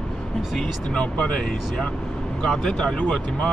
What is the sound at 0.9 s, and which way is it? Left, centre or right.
Speech, left.